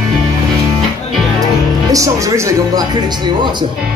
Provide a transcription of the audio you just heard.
This song's originally done by Creedence Clearwater.